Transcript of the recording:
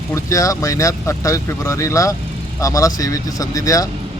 पुढच्या महिन्यात 28 फेब्रुवारीला आम्हाला सेवेची संधी द्या.